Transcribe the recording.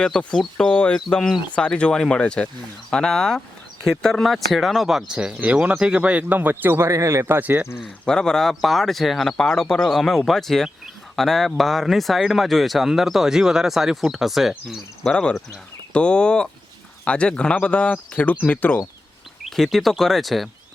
તો ફૂટ તો એકદમ સારી જોવાની મળે છે અને આ ખેતરના છેડાનો ભાગ છે, એવું નથી કે ભાઈ એકદમ વચ્ચે ઊભા રહીને લેતા છીએ, બરાબર. આ પહાડ છે અને પહાડ ઉપર અમે ઊભા છીએ અને બહારની સાઈડમાં જોઈએ છે, અંદર તો હજી વધારે સારી ફૂટ હશે, બરાબર. તો આજે ઘણા બધા ખેડૂત મિત્રો ખેતી તો કરે છે.